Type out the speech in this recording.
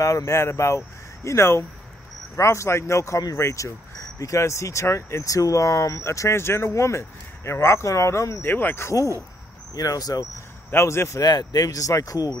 Or mad about, you know, Ralph's like, no, call me Rachel, because he turned into a transgender woman. And Rocco and all them, they were like, cool, you know, so that was it for that. They were just like, cool.